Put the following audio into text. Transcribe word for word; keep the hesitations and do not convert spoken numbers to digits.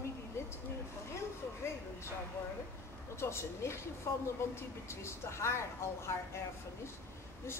Familielid in ieder geval heel vervelend zou worden. Dat was een nichtje van haar, want die betwistte haar al haar erfenis. Dus.